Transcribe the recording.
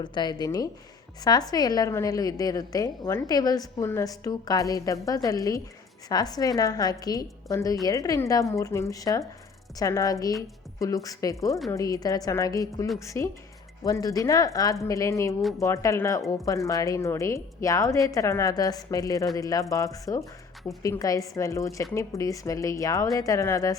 ಕೊಡ್ತಾ ಇದ್ದೀನಿ. ಸಾಸಿವೆ ಎಲ್ಲರ ಮನೆಯಲ್ಲೂ ಇದ್ದೇ ಇರುತ್ತೆ. 1 ಟೇಬಲ್ ಸ್ಪೂನ್ನಷ್ಟು ಖಾಲಿ ಡಬ್ಬದಲ್ಲಿ ಸಾಸಿವೆನ ಹಾಕಿ ಒಂದು 2ರಿಂದ 3 ನಿಮಿಷ ಚೆನ್ನಾಗಿ ಕುಲುಕಿಸ್ಬೇಕು. ನೋಡಿ, ಈ ಥರ ಚೆನ್ನಾಗಿ ಕುಲುಕಿಸಿ ಒಂದು ದಿನ ಆದಮೇಲೆ ನೀವು ಬಾಟಲ್ನ ಓಪನ್ ಮಾಡಿ ನೋಡಿ, ಯಾವುದೇ ಥರನಾದ ಸ್ಮೆಲ್ ಇರೋದಿಲ್ಲ. ಬಾಕ್ಸು ಉಪ್ಪಿನಕಾಯಿ ಸ್ಮೆಲ್ಲು, ಚಟ್ನಿ ಪುಡಿ ಸ್ಮೆಲ್ಲು, ಯಾವುದೇ ಥರನಾದ.